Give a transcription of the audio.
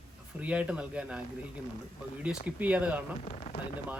Free ആയിട്ട് നൽകാൻ ആഗ്രഹിക്കുന്നുണ്ട്. അപ്പോൾ വീഡിയോ സ്കിപ്പ് ചെയ്യാതെ കാണണം. അതിന്റെ.